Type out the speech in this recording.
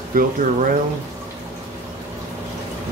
Filter around.